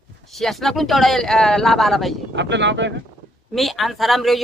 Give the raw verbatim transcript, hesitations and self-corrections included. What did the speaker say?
शासनाकडून तेवढा अं, लाभ आला पाहिजे. आपलं नाव काय सर? मी अन्साराम रेवजी.